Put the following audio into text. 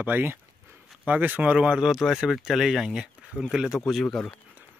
पाएगी। बाकी सुअर उअर तो ऐसे भी चले ही जाएंगे, उनके लिए तो कुछ भी करो।